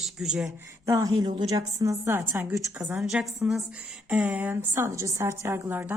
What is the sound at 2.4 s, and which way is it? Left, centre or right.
Speech, right.